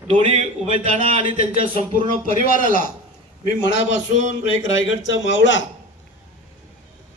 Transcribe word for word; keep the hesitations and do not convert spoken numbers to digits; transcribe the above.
दोन्ही उभयताना आणि त्यांच्या संपूर्ण परिवाराला मी मनापासून एक रायगडचा मावळा.